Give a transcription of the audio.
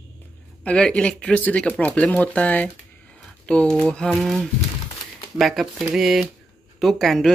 अगर इलेक्ट्रिसिटी का प्रॉब्लम होता है तो हम बैकअप के लिए दो कैंडल।